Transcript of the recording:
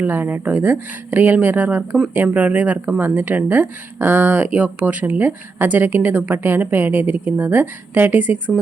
കേട്ടോ ഇത്. Real mirror വർക്കും എംബ്രോയ്ഡറി വർക്കും വന്നിട്ടുണ്ട്. യോക്ക് പോർഷനിൽ അജരക്കിന്റെ ദുപ്പട്ടയാണ് പെയർ ചെയ്തിരിക്കുന്നത്. 36.